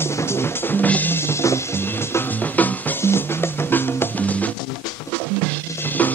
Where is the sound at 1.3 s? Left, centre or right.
Left.